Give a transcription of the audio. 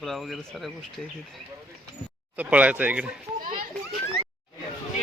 वगैरे साऱ्या गोष्टी आहेत इथे. तर पळायचं इकडे.